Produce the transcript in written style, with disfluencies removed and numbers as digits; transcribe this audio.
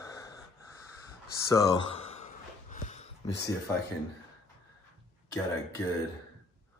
So let me see if I can get a good